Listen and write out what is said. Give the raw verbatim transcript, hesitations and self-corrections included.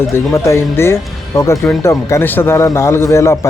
దిగుమతి అయింది. ఒక క్వింటం కనిష్ట ధర నాలుగు వేల.